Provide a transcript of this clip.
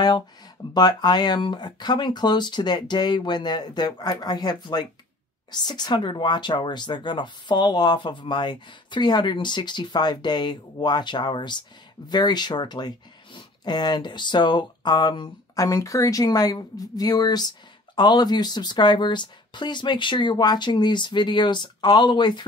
But I am coming close to that day when I have like 600 watch hours. They're going to fall off of my 365-day watch hours very shortly. And so I'm encouraging my viewers, all of you subscribers, please make sure you're watching these videos all the way through.